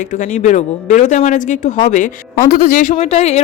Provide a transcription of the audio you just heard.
একটুখানি বেরোবো। বেরোতে আমার আজকে একটু হবে, অন্তত যে সময়টায়।